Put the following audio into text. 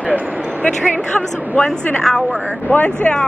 The train comes once an hour. Once an hour.